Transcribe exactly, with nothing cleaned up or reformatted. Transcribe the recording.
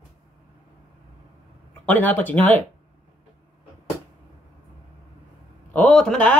Ở đây nó bắt chỉ nhau đấy. Ô, thằng đó.